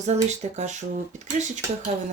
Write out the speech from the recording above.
Залиште кашу під кришечкою, хай вона.